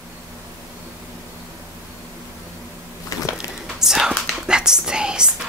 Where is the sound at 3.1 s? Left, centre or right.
Left.